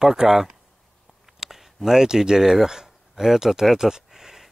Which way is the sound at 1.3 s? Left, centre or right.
Centre.